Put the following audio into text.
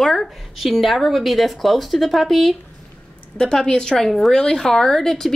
She never would be this close to the puppy. The puppy is trying really hard to